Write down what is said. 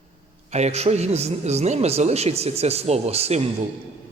А якщо з ними залишиться це слово, символ,